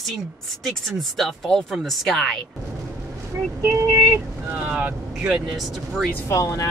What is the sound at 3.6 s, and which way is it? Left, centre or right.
Speech, right.